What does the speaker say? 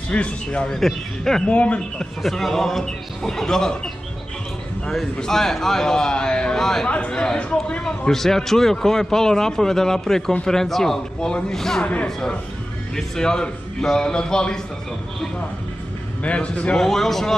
Svi su se javili. Momentalno. Što sam ja dobro? Da. Aj, aj, aj. Još se ja čudio kome je palo na pamet da napravi konferenciju. Da, pola njih nije bilo sad. Nisu se javili. Na dva lista samo. Neće se Ovo je još.